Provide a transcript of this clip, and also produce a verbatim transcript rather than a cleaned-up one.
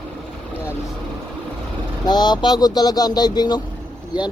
Yan. Nakapagod talaga ang diving, no? Yan.